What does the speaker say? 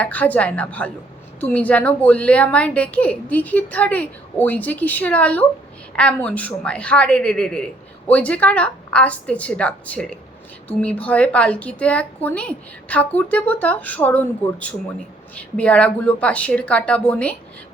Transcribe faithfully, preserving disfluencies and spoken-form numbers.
দেখা যায় না ভালো। তুমি যেন বললে আমায় ডেকে, দিঘির ধারে ওই যে কিসের আলো। এমন সময় হারে রে রে রে, ওই যে কারা আসতেছে ডাক ছেড়ে। তুমি ভয়ে পালকিতে এক কোণে ঠাকুর দেবতা স্মরণ করছো মনে। বেয়ারাগুলো পাশের কাটা বনে।